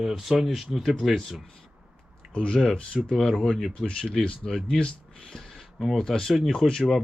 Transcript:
В сонячну теплицю. Вже всю пеларгонію плющелісну одніс. От, а сьогодні хочу вам